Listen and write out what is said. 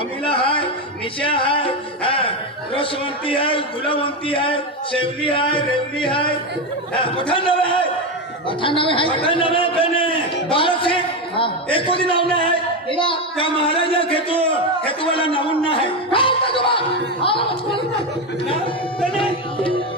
रमीला हाय, निशा हाय, हा, रसवंती हाय, गुलावंती हाय, सेवली हाय, रेवली हाय, हा, बठा नावे हाय. बठा नावे हाय. बठा नावे बेने दौलत सिंह. हा. एको दिन नाव नाही हाय. त्या महाराजा खेतुवाला नावून ना हाय. ना, तने.